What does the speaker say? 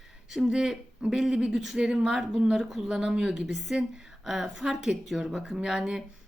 Şimdi belli bir güçlerin var, bunları kullanamıyor gibisin. Fark et diyor bakın yani.